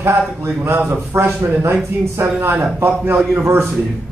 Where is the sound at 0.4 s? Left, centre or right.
Right.